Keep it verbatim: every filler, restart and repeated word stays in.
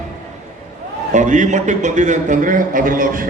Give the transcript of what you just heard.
ಅದು ಈ ಮಟ್ಟಕ್ಕೆ ಬಂದಿದೆ ಅಂತಂದ್ರೆ ಅದ್ರಲ್ಲಿ ಅವ್ರ.